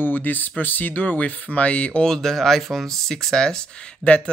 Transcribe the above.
This procedure with my old iPhone 6s that